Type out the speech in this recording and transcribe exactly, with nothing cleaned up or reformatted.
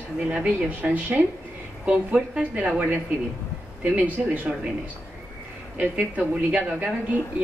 De Labello Sanxén con fuerzas de la Guardia Civil. Témense desórdenes. El texto publicado acaba aquí.